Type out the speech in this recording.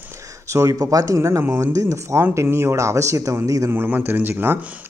So இப்போ பார்த்தீங்கன்னா நம்ம வந்து இந்த ஃபார்ம் 10Eயோட அவசியத்தை வந்து இதன் மூலமாக தெரிஞ்சுக்கலாம்.